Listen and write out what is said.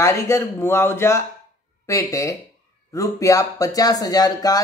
कारीगर मुआवजा पेटे रुपया 50,000 का।